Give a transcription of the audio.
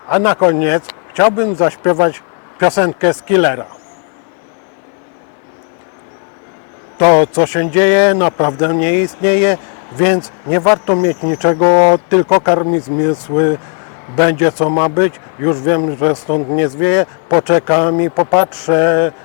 A na koniec chciałbym zaśpiewać piosenkę Skillera. To, co się dzieje, naprawdę nie istnieje, więc nie warto mieć niczego, tylko karmić zmysły. Będzie co ma być, już wiem, że stąd nie zwieje, poczekam i popatrzę.